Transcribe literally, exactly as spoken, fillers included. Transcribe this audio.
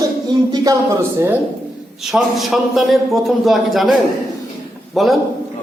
ইন্তিকাল করেছে, সৎ সন্তানের প্রথম দোয়া কি জানেন? বলেন।